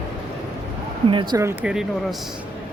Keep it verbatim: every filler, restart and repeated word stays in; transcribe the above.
Natural કેરીનો રસ.